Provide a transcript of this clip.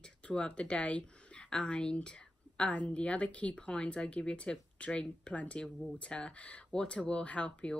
throughout the day. And the other key points I give you to drink plenty of water. Water will help you.